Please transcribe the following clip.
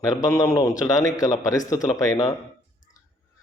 నిర్బంధంలో ఉంచడానికి గల పరిస్థితులపైన.